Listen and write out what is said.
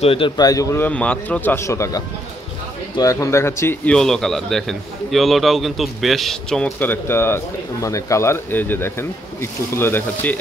তো এটার প্রাইস পড়বে মাত্র 400 টাকা। তো এখন দেখাচ্ছি ইয়েলো কালার। দেখেন ইয়েলোটাও কিন্তু বেশ চমৎকার একটা মানে কালার। এই যে দেখেন একটু খুলে দেখাচ্ছি।